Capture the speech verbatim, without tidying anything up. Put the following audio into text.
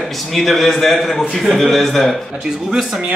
Mislim, nije devedeset deveta, nego FIFA devedeset devet. Znači, izgubio sam.